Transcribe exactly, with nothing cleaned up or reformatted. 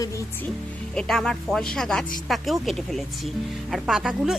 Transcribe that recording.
দিয়েছি। এটা আমার ফলসা গাছ, তাকেও কেটে ফেলেছি। আর পাতাগুলো।